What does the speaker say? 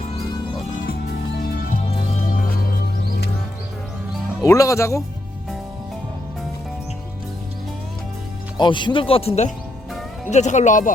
올라가자고? 어, 힘들 것 같은데? 이제 잠깐 일로 와봐.